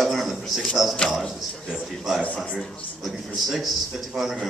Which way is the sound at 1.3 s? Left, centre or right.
Centre.